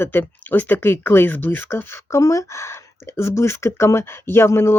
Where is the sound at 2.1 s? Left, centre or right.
Left.